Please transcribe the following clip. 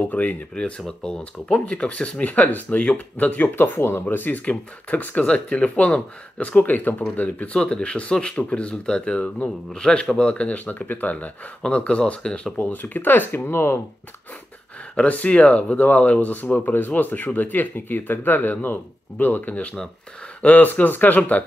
Украине. Привет всем от Полонского. Помните, как все смеялись над ёптофоном, российским, так сказать, телефоном? Сколько их там продали? 500 или 600 штук в результате? Ну, ржачка была, конечно, капитальная. Он отказался, конечно, полностью китайским, но Россия выдавала его за свое производство, чудо техники и так далее. Но было, конечно, скажем так,